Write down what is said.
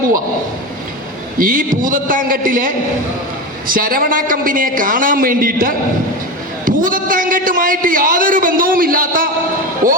പോവാ. ഈ ഭൂതത്താൻകെട്ടിലെ ശരവണ കമ്പനിയെ കാണാൻ വേണ്ടിയിട്ട് ഭൂതത്താൻകെട്ടുമായിട്ട് യാതൊരു ബന്ധവുമില്ലാത്ത